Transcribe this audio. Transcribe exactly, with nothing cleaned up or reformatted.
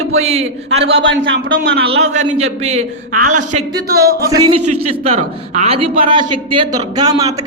పోయి అరే బాబా అని చంపడం మన అల్లా అని చెప్పి వాళ్ళ శక్తితో స్త్రీని సృష్టిస్తారు. ఆది పరాశక్తే దుర్గామాత.